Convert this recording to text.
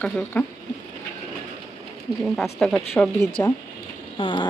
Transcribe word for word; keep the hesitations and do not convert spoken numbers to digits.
হালকা, রাস্তাঘাট সব ভিজা। আর।